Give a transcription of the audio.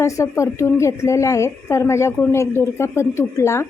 असं परतून घेतलेलं आहे. तर माझ्याकडून एक दोडका पण तुटला.